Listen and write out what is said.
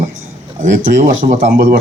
അത് എത്രയോ വർഷം, 50.